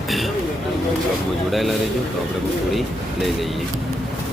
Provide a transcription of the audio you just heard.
બ્લોગમાં જોડાયેલા રહેજો. તો આપણે પકોડી લઈ લઈએ.